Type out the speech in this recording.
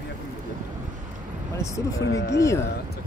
Parece tudo formiguinha.